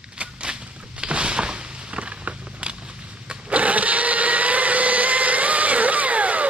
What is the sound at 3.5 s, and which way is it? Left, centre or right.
Vehicle, right.